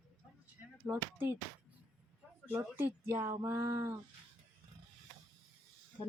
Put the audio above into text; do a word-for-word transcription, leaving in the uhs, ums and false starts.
รถติด รถติดยาวมาก。